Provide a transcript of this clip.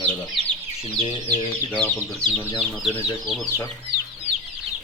Da. Şimdi bir daha bıldırcınların yanına dönecek olursak.